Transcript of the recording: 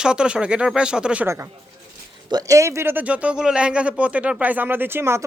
1700 টাকা, এটার প্রাইস 1700 টাকা। তো এই ভিডিওতে যতগুলো লেহেঙ্গা আছে প্রত্যেকটার প্রাইস আমরা দিচ্ছি মাত্র।